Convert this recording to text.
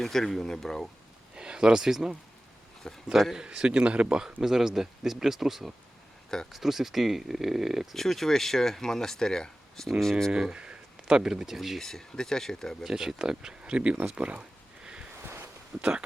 Інтерв'ю не брав. Зараз візьмемо. Так, Бери. сьогодні на грибах. Ми зараз де? Десь біля Струсова. Так. Струсівський як це? Чуть вище монастиря Струсівського в Табір дитячий. лісі. Дитячий табір. Дитячий табір. Грибів назбирали. Так.